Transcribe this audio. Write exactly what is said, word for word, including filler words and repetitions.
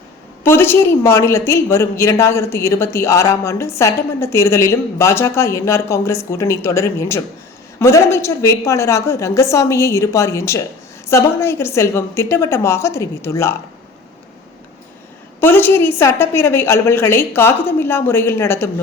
புதுச்சேரி மாநிலத்தில் வரும் இரண்டாயிரத்து இருபத்தி ஆறாம் ஆண்டு சட்டமன்ற தேர்தலிலும் பாஜக என்ஆர் காங்கிரஸ் கூட்டணி தொடரும் என்றும், முதலமைச்சர் வேட்பாளராக ரங்கசாமியே இருப்பார் என்று சபாநாயகர் செல்வம் திட்டவட்டமாக தெரிவித்துள்ளார். புதுச்சேரி சட்டப்பேரவை அலுவல்களை காகிதமில்லா முறையில் நடத்தும்.